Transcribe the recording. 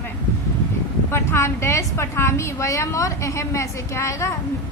Pathan dash पठामी वयम और अहम में से क्या आएगा?